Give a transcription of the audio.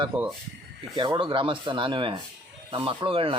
ಈ ಕೆರಗೋಡು ಗ್ರಾಮಸ್ಥ ನಾನುವೇ. ನಮ್ಮ ಮಕ್ಕಳುಗಳನ್ನ.